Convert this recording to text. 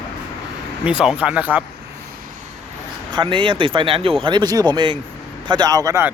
มี 2 คันนะครับ คันนี้ยังติดไฟแนนซ์อยู่ คันนี้เป็นชื่อผมเอง ถ้าจะเอาก็ได้